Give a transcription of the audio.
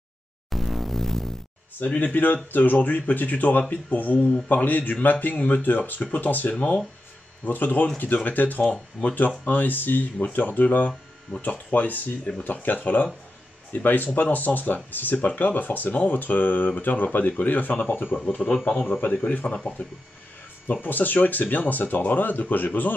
Salut les pilotes, aujourd'hui petit tuto rapide pour vous parler du mapping moteur, parce que potentiellement, votre drone qui devrait être en moteur 1 ici, moteur 2 là, moteur 3 ici et moteur 4 là, et ben ils sont pas dans ce sens-là. Et si c'est pas le cas, bah forcément votre moteur ne va pas décoller, il va faire n'importe quoi. Votre drone, pardon, ne va pas décoller, il fera n'importe quoi. Donc pour s'assurer que c'est bien dans cet ordre-là, de quoi j'ai besoin?